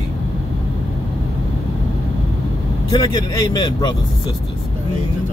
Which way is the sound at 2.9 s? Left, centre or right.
Centre.